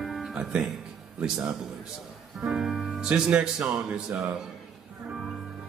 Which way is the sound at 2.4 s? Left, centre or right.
Centre.